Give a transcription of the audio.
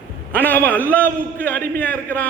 ஆனா அவன் அல்லாஹ்வுக்கு அடிமையா இருக்கிறான்.